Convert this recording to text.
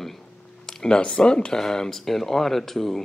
Now, sometimes in order to